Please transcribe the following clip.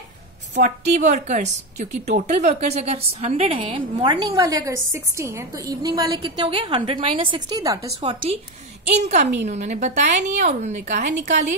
40 workers, क्योंकि total workers अगर 100 हैं, मॉर्निंग वाले अगर 60 हैं, तो इवनिंग वाले कितने हो गए? 100 minus 60, that is 40। इनका मीन उन्होंने बताया नहीं है और उन्होंने कहा है निकालिए।